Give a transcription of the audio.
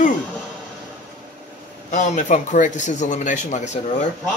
If I'm correct, this is elimination, like I said earlier.